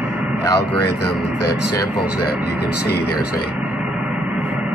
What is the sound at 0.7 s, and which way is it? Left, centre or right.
A man's voice, left.